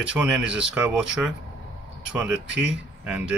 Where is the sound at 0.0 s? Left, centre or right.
Centre.